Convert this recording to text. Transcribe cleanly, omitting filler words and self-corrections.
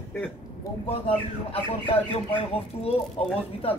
ቦምባ ካብ ዓኮርካ እትዮም ኣይኸፍትዎ ኣብ ሆስፒታል።